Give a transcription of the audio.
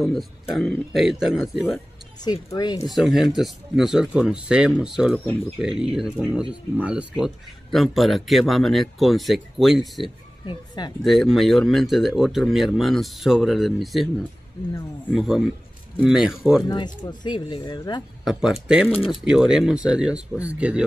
Donde están, ellos están así, ¿va? Sí, pues. Y son gentes, nosotros conocemos solo con brujerías, con otras malas cosas. Entonces, ¿para qué va a venir consecuencia? Exacto. De mayormente de otro mi hermano sobre de mis hijos? No. Mejor. No es posible, ¿verdad? Apartémonos y oremos a Dios, pues que Dios.